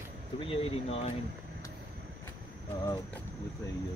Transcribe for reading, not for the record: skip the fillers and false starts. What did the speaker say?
389 with a